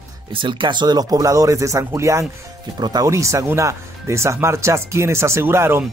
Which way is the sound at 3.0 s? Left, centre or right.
Right.